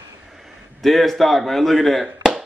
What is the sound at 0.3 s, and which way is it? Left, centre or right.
A man's voice, centre.